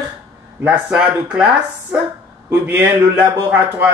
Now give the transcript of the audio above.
La salle de classe ou bien le laboratoire.